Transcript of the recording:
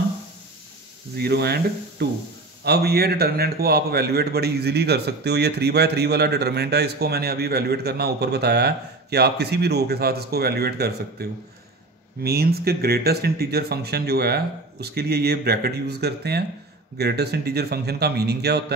0 and 2। अब ये determinant को आप इवैल्यूएट बड़ी इजीली कर सकते हो। ये 3 बाय 3 वाला डिटर्मिनेंट है, इसको मैंने अभी इवैल्यूएट करना ऊपर बताया है कि आप किसी भी रो के साथ इसको इवैल्यूएट कर सकते हो। मीन्स के greatest integer function जो है उसके लिए ये ब्रैकेट यूज़ करते हैं। Greatest integer function का मीनिंग क्या होता है?